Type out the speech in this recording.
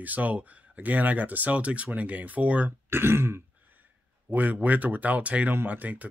So, again, I got the Celtics winning game 4. With or without Tatum, I think that